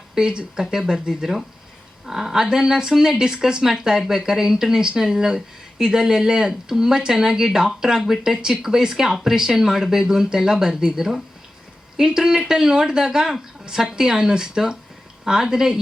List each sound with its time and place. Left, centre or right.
0.1 s speech: centre